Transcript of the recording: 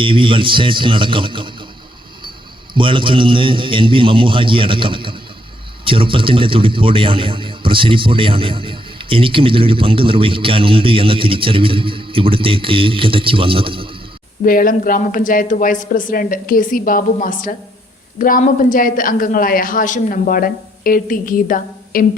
AV വത്സേട്ടനടക്കം, വേളത്ത് നിന്ന് NV Mammuhaji അടക്കം ചെറുപ്പത്തിന്റെ തുടിപ്പോടെയാണ്, പ്രസരിപ്പോടെയാണ് എനിക്കും ഇതിലൊരു പങ്ക് നിർവഹിക്കാനുണ്ട് എന്ന തിരിച്ചറിവിൽ ഇവിടത്തേക്ക് കിതച്ചു വന്നത്. വേളം ഗ്രാമപഞ്ചായത്ത് vice president KC Babu master, ഗ്രാമപഞ്ചായത്ത് അംഗങ്ങളായ Hashim Nambadan, AT Geetha, M.